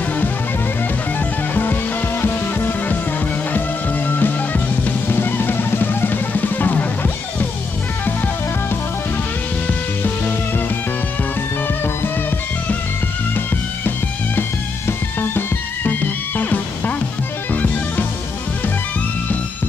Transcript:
(no speech)